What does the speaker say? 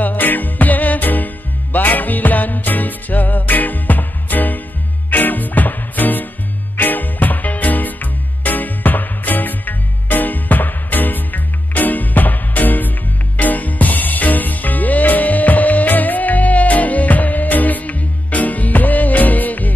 Yeah, Babylon too tough. Yeah.